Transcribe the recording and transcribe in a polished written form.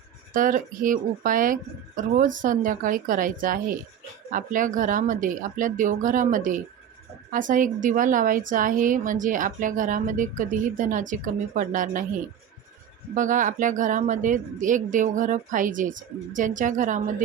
तर हे उपाय रोज संध्याकाळी करायचा आहे. आपल्या घरामध्ये, आपल्या देवघरामध्ये असा एक दिवा लावायचा आहे, म्हणजे आपल्या घरामध्ये कधीही धनाची कमी पडणार नाही. बघा, आपल्या घरामध्ये एक देवघर पाहिजेच. ज्यांच्या घरामध्ये.